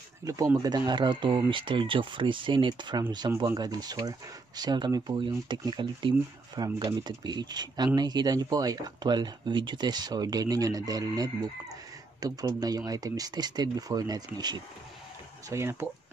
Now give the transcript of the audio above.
Hello po, magandang araw to Mr. Geoffrey Senet from Zamboanga del Sur. Sir, kami po yung technical team from Gamit.ph. Ang nakikita niyo po ay actual video test sa order ninyo na Dell Netbook to prove na yung item is tested before natin i-ship. So, yan na po.